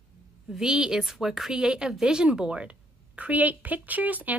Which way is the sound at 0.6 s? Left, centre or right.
Centre.